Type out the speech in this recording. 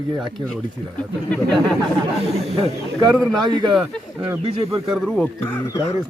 ಹಾಕಿ ಹೊಡಿತೀರ? ಕರೆದ್ರೆ ನಾವೀಗ BJP ಕರೆದ್ರು ಹೋಗ್ತೀವಿ, ಕಾಂಗ್ರೆಸ್.